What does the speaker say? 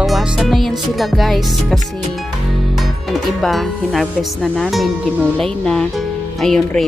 Bawasan na yan sila guys kasi ang iba hinarvest na namin, ginulay na. Ayun, ready.